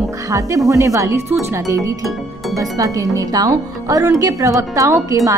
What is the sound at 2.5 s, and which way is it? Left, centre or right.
A woman's voice, right.